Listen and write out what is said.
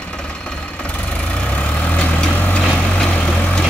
(no speech)